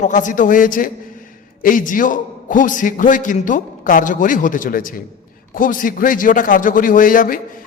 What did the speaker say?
প্রকাশিত হয়েছে। এই জিও খুব শীঘ্রই কিন্তু কার্যকরী হতে চলেছে। খুব শীঘ্রই জিওটা কার্যকরী হয়ে যাবে।